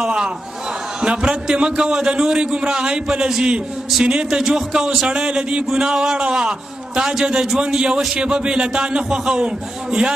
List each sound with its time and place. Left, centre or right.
1.0 s a man's voice: right